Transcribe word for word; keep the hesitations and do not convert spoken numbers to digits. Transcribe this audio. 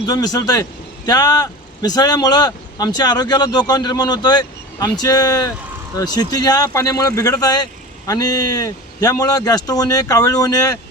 जो मिसळत आहे, त्या मिसळल्यामुळं आमच्या आरोग्याला धोका निर्माण होतो आहे. आमचे अ, शेती ह्या पाण्यामुळे बिघडत आहे आणि यामुळं गॅस्ट्रो होणे, कावीळ होणे.